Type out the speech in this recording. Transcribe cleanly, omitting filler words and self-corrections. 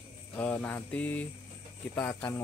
Nanti kita akan.